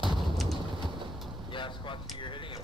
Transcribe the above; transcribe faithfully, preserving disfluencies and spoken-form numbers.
Yeah, squad two, you're hitting it.